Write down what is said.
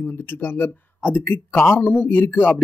வந்துட்டு இருக்காங்க. அதுக்கு காரணமும் இருக்கு.